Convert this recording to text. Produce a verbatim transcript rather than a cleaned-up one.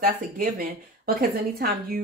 That's a given, because anytime you